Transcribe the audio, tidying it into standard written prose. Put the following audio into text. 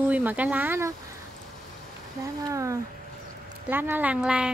Mà cái lá nó lan lan.